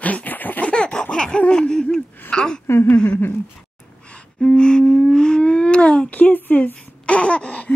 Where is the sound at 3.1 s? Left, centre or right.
Left.